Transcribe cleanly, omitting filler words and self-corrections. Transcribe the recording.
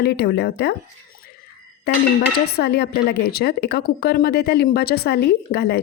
ठेवल्या होत्या. त्या लिंबाच्या साली आपल्याला घ्यायच्या आहेत. एका कुकरमध्ये त्या लिंबाच्या साली घालायच्या.